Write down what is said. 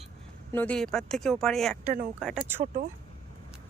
নদীর এপার থেকে ওপারে একটা নৌকা, এটা ছোট।